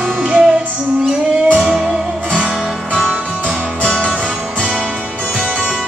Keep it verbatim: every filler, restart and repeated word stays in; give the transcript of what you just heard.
Getting it.